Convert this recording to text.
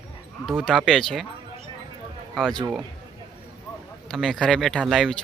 દૂધ આપે છે. આ જુઓ, તમે ઘરે બેઠા લાઈવ.